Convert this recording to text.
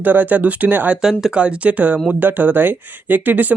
दराच्या दृष्टीने अत्यंत काळजीचे मुद्दा ठरत आहे. 31 डिसेंबर.